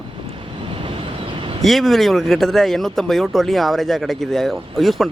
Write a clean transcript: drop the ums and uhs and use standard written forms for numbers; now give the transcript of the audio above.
EB bill இவங்களுக்கு கிட்டத்தட்ட 850 unit வரலையும் ஆவரேஜாக கிடைக்கிது. யூஸ் பண்ணுற.